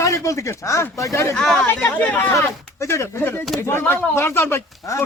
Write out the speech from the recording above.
Direct বলতে গেছে ভাই, ডাইরেক্ট। এই যে, ভাই।